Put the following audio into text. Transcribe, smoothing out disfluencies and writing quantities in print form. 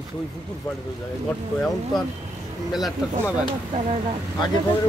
ওই পুকুর পাড়ের ওই জায়গায় গর্ত, এখন তো আর মেলাটা শোনা যায় না। আগে পরে।